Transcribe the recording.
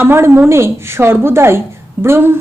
আমার মনে সর্বদাই ব্রহ্ম।